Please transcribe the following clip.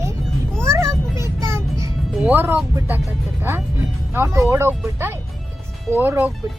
ಓರೋಗ್ಬಿಟ್ಟ. ಓರೋಗ್ಬಿಟ್ಟ ಕತ್ತಕ, not ಓಡೋಗ್ಬಿಟ್ಟ, ಓರೋಗ್ಬಿಟ್ಟ.